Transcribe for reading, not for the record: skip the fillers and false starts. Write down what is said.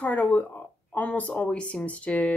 Card almost always seems to